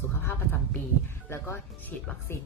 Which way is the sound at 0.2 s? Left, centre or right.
Left.